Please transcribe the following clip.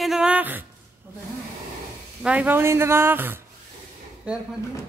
In Den Haag. Wij wonen in Den Haag. Ver van hier?